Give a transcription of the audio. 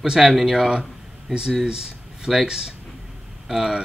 What's happening, y'all? This is Flex.